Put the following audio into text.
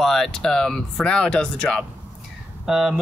But for now, it does the job.